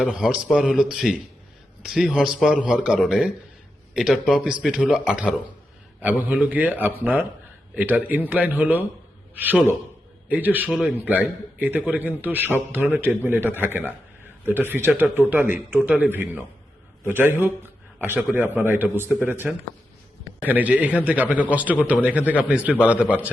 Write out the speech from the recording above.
Horse power হলো 3 horse power হওয়ার কারণে এটার টপ স্পিড হলো 18 এবং হলো গিয়ে আপনার এটার ইনক্লাইন হলো 16। এই যে 16 ইনক্লাইন, এতে করে কিন্তু সব ধরনের ট্রেডমিল এটা থাকে না। তো এটার ফিচারটা টোটালি টোটালি ভিন্ন। তো যাই হোক, আশা করি আপনারা এটা বুঝতে পেরেছেন। এখানে যে এখান থেকে আপনাকে কষ্ট করতে হবে না, এখান থেকে আপনি স্পিড বাড়াতে পারছেন।